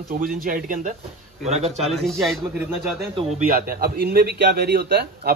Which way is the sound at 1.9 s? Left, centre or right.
Centre.